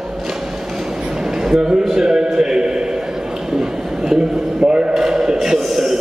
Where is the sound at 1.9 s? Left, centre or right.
Centre.